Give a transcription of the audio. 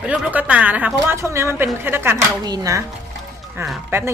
เป็นรูปลูกตานะคะ เพราะว่าช่วงนี้มันเป็นเทศกาลฮาโลวีนนะ แป๊บนึง